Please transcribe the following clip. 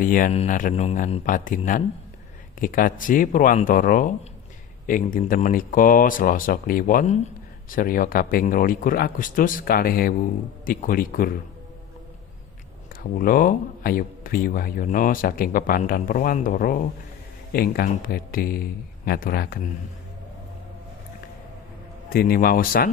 Kaliyan renungan padinan GKJ Purwantara ing dinten menika Selasa Kliwon Surya kaping 22 Agustus 2023. Kawula Ayub Wahyono saking Pepantan Purwantara ingkang badhe ngaturaken. Dene waosan.